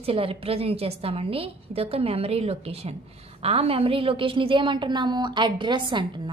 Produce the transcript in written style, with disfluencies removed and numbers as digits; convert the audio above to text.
ఇలా రిప్రజెంట్ చేస్తామండి. ఇదొక మెమరీ లొకేషన్. ఆ మెమరీ లొకేషన్ ఇదేమంటున్నాము? అడ్రస్ అంటున్నాము.